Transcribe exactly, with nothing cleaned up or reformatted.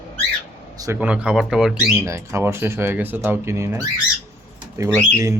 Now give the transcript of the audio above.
সে কোনো খাবার টাবার কিনি নাই, খাবার শেষ হয়ে গেছে তাও কিনি নাই। এগুলো ক্লিন।